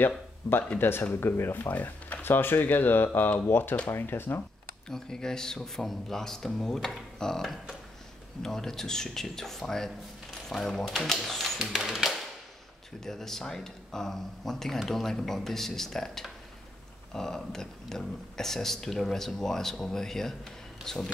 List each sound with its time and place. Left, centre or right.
0.7 s speech: left
4.8 s speech: centre
13.0 s speech: centre